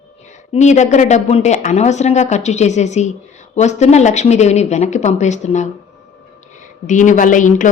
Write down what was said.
నీ దగ్గర డబ్బుంటే అనవసరంగా ఖర్చు చేసేసి వస్తున్న లక్ష్మీదేవిని వెనక్కి పంపేస్తున్నావు. దీనివల్ల ఇంట్లో